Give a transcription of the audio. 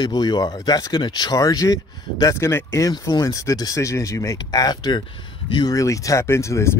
You are. That's going to charge it. That's going to influence the decisions you make after you really tap into this.